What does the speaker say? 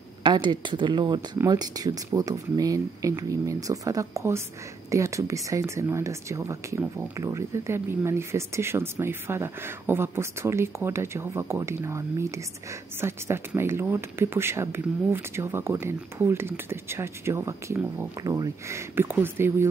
Added to the Lord multitudes both of men and women. So, Father, cause there to be signs and wonders, Jehovah King of all glory. Let there be manifestations, my Father, of apostolic order, Jehovah God, in our midst, such that, my Lord, people shall be moved, Jehovah God, and pulled into the church, Jehovah King of all glory, because they will